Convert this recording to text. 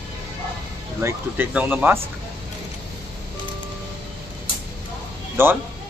You like to take down the mask? Doll?